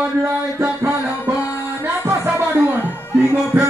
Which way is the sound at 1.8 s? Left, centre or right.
Right.